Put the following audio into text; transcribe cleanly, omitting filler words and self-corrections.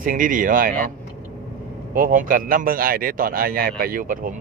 สิ่งดีๆเนาะอ้ายเนาะ โอ้ผมก็นำเบิ่งอ้ายเด้ตอนอ้ายย้ายไปอยู่ปฐม